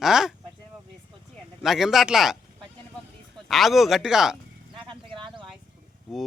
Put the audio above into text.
ఆ? పచ్చనిపప్పు తీసుకొచ్చి ఎండ నాకు ఎంత అట్లా? పచ్చనిపప్పు తీసుకొచ్చి. ఆగు గట్టిగా. నాకు అంతకు రాదు వాయిస్ ఇప్పుడు.